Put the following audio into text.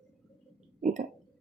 ఇంకా.